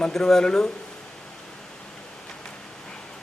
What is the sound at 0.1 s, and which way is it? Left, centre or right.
Speech, centre.